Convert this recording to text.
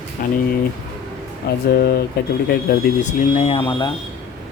आणि आज काय तेवढी काही गर्दी दिसली नाही आम्हाला.